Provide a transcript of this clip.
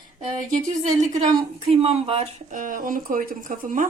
750 gram kıymam var. Onu koydum kabıma.